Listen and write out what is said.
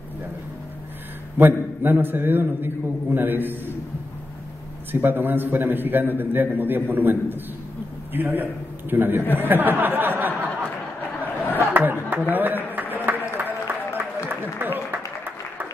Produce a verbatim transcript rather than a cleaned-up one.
Ya. Bueno, Nano Acevedo nos dijo una vez, si Pato Manns fuera mexicano tendría como diez monumentos. Y un avión. Y un avión. Bueno, por ahora...